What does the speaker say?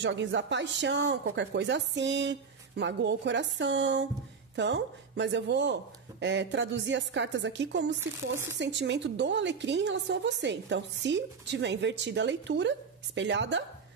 Joguinhos da paixão, qualquer coisa assim, magoou o coração. Então, mas eu vou traduzir as cartas aqui como se fosse o sentimento do alecrim em relação a você. Então, se tiver invertida a leitura, espelhada,